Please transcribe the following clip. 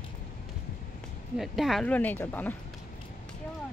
Dag luaj ne cov tod no.